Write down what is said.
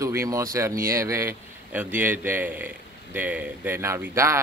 Tuvimos el nieve el día de Navidad.